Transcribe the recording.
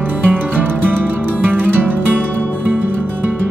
(no speech)